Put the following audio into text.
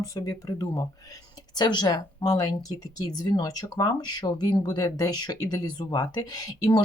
Собі придумав. Це вже маленький такий дзвіночок вам, що він буде дещо ідеалізувати і,